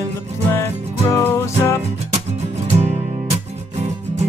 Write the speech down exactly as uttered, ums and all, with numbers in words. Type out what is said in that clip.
The plant grows up.